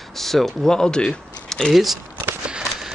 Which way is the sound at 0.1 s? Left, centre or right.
Centre.